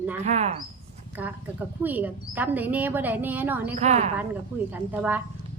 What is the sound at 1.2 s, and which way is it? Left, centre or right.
Speech, centre.